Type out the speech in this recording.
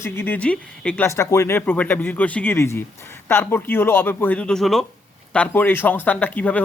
শিখিয়ে দিয়েছি, এই ক্লাসটা করে নেবে, প্রোফাইলটা ভিজিট করে শিখিয়ে দিয়েছি। তারপর কি হলো, অব্যাপ্য হেতুদোষ হলো। তারপর এই সংস্থানটা কীভাবে